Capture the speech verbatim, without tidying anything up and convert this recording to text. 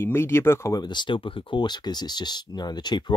Media book, I went with the Steelbook, of course, because it's just, you know, the cheaper